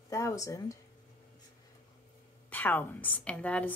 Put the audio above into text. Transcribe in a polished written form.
Thousand pounds, and that is